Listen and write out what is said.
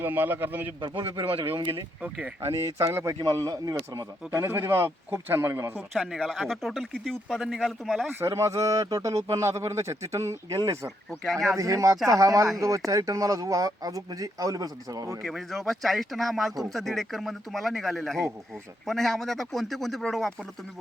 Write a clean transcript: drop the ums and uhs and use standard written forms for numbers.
मला करता म्हणजे भरपूर व्यापारी माझ्याकडे येऊन गेले आणि चांगल्यापैकी माल निघाला सर माझा. टनेजमध्ये खूप छान माल निघाला माझा. खूप छान निघाला. आता टोटल किती उत्पादन निघालं तुम्हाला? सर, माझं टोटल उत्पन्न आतापर्यंत 36 टन गेलेले सर. आणि आता हे आणि अजून एक 4 टन मागचा हा माल आहे. जवळ 40 टन मला अजून म्हणजे अवेलेबल सध्या सर. ओके, म्हणजे जवळपास 40 टन हा माल तुमचा 1.5 एकर मध्ये तुम्हाला निघालेला आहे. हो सर. पण ह्यामध्ये आता कोणते कोणते प्रोडक्ट वापरलं तुम्ही?